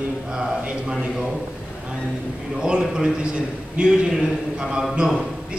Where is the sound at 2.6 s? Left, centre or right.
Centre.